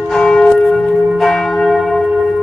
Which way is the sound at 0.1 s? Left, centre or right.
Centre.